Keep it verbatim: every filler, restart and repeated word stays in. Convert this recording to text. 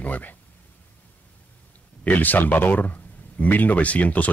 Nueve. El Salvador, mil novecientos.